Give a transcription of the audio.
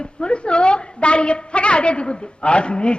పులుసు దాని ఎచ్చగా అదే దిగుద్ది. నీ.